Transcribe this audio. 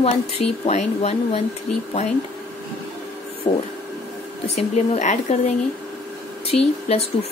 113.113.4। तो सिंपली हम लोग ऐड कर देंगे, 3 + 2।